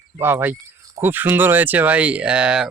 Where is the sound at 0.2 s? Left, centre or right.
Right.